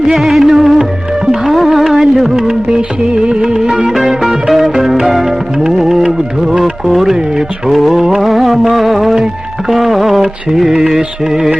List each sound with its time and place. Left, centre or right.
0.1 s music: centre